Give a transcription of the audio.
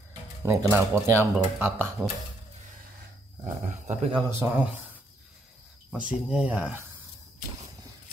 Ini knalpotnya ambrol patah tuh. Nah, tapi kalau soal mesinnya ya.